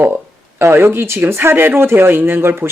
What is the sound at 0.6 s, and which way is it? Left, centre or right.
Speech, right.